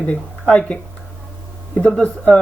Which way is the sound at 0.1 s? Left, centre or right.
Left.